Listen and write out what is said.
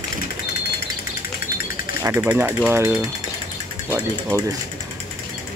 Ada banyak jual, what do you call this?